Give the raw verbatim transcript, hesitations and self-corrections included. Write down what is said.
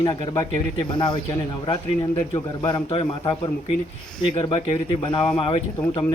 ગરબા કેવી રીતે બનાવે છે અને નવરાત્રિની અંદર જો ગરબા રમતા હોય માથા પર મૂકીને એ ગરબા કેવી રીતે બનાવવામાં આવે છે, તો હું તમને.